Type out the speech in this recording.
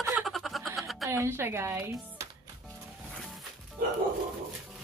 Ayan siya, guys.